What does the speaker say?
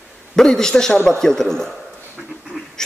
Bir idishda sharbat keltirildi.